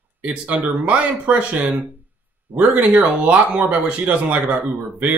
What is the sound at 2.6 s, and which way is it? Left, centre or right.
Speech, right.